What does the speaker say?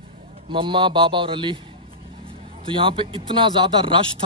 मम्मा, बाबा और अली। तो यहाँ पे इतना ज़्यादा रश था।